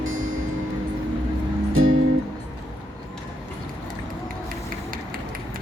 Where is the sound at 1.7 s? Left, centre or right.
Right.